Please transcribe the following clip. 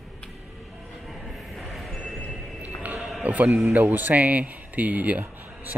Ở phần đầu xe thì